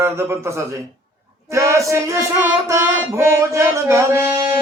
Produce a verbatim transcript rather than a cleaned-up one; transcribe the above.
अर्ध पण तसाच आहे. त्यासी यशोदा भोजन घाली.